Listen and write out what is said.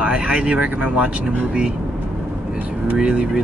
I highly recommend watching the movie. It was really, really